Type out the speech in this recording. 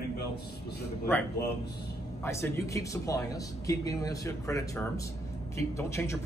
Belts specifically, Right. Gloves. I said, you keep supplying us, keep giving us your credit terms, don't change your